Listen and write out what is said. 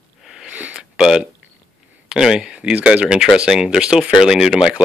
But anyway, these guys are interesting. They're still fairly new to my collection.